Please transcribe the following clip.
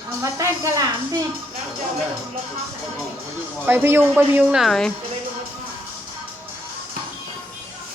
เอามาเต้นกระหลามสิ ไปพยุงไปพยุงหน่อย